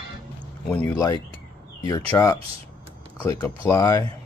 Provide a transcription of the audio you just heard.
When you like your chops, click apply.